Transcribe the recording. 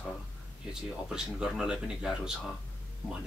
यो चाहिँ अपरेसन गर्नलाई पनि गाह्रो छ। भने।